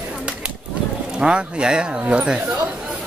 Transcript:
Đó, vậy á, vô thôi.